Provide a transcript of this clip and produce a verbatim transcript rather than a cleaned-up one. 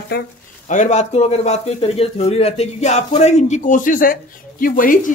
अगर बात करो अगर बात करो एक तरीके से थ्योरी रहती है, क्योंकि आपको ना इनकी कोशिश है कि वही चीज।